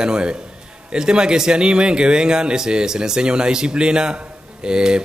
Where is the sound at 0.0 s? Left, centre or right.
Centre.